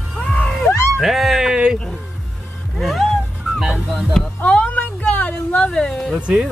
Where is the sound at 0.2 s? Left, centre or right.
Centre.